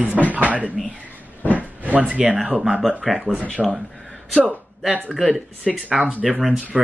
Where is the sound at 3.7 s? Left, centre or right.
Centre.